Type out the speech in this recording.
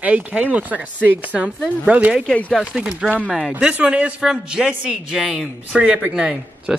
AK looks like a SIG something. Bro, the AK's got a stinking drum mag. This one is from Jesse James. Pretty epic name.